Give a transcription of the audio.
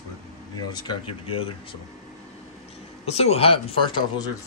But, you know, just kind of keep it together. So let's see what happens. First off, let's